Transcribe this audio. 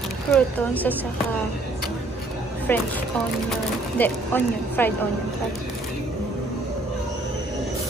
Croutons at saka French onion. Hindi, onion. Fried onion pala.